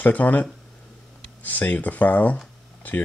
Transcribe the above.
Click on it, save the file to your